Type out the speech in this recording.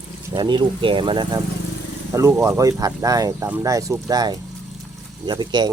แต่นี่ลูกแก่มานะครับ ถ้าลูกอ่อนก็ไปผัดได้ตำได้ซุปได้ อย่าไปแกง